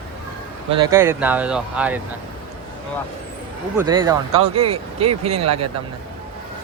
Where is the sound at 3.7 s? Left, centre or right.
Centre.